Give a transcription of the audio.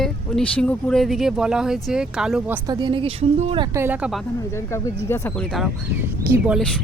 নৃসিংহপুরের দিকে বলা হয়েছে কালো বস্তা দিয়ে নাকি সুন্দর একটা এলাকা বাঁধানো হয়েছে। আমি কাউকে জিজ্ঞাসা করি, তারাও কি বলে।